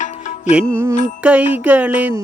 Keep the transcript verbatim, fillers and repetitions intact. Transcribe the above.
N കൈകളെ.